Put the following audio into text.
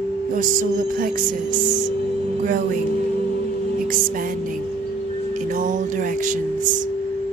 Your solar plexus growing, expanding in all directions.